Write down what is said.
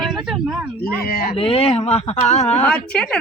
લે. લે. છે ને.